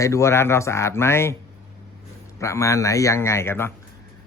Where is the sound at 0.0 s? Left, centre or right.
Centre.